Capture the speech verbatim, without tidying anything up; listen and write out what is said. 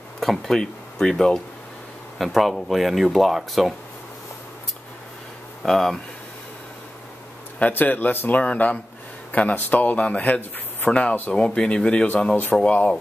Complete rebuild and probably a new block. So um, that's it. Lesson learned. I'm kind of stalled on the heads for now, so there won't be any videos on those for a while.